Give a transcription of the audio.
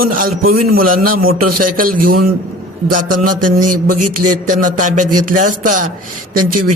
अल्पवयीन मुलांना मोटरसायकल घेऊन जाताना त्यांनी बघितले. त्यांना ताब्यात घेतले असता त्यांची.